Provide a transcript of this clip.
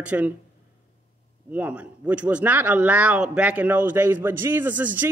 Woman, which was not allowed back in those days, but Jesus is Jesus.